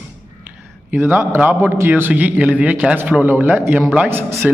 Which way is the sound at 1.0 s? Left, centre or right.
Right.